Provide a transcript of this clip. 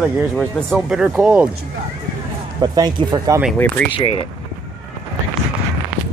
Years where it's been so bitter cold. But thank you for coming. We appreciate it.